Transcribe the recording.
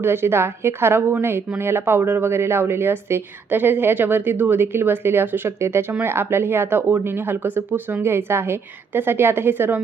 उडदाची डाळ हे खराब होऊ नयेत म्हणून याला पावडर वगैरे लावलेली असते. तसेच ह्याच्यावरती धूळ देखील बसलेली असू शकते, त्याच्यामुळे आपल्याला हे आता ओढणीने हलकंसं पुसून घ्यायचं आहे. त्यासाठी आता हे सर्व.